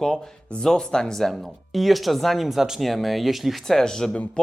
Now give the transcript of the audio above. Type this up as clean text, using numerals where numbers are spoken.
Zostań ze mną. I jeszcze zanim zaczniemy, jeśli chcesz, żebym